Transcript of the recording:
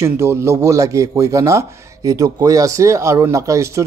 To lobo lage koi kana etu koi ase. Aro Naga Student.